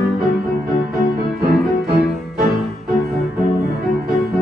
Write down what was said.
(no speech)